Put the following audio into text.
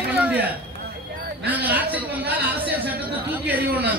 பண்ண முடியாது. நாங்கள் ஆட்சிக்கு வந்தால் அரசியல் சட்டத்தை தூக்கி எறிவோம். நாங்கள்.